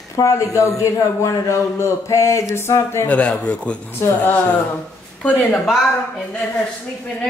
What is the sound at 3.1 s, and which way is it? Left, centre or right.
Speech, centre.